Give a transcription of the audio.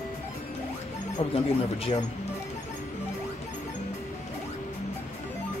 Probably gonna be another gym.